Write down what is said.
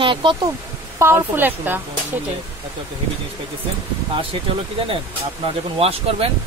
হ্যাঁ, কত পাওয়ারফুল একটা, সেটাই। এত একটা হেভি জিনিস পাইতেছেন। আর সেটা হলো কি জানেন, আপনার যখন ওয়াশ করবেন।